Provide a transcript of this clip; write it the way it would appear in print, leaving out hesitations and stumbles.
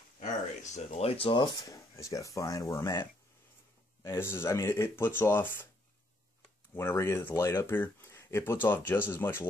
Alright, so the light's off. I just gotta find where I'm at. And this is, I mean, it puts off, whenever I get the light up here, it puts off just as much